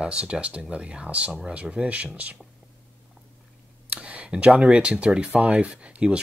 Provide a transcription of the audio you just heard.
Suggesting that he has some reservations. In January 1835, he was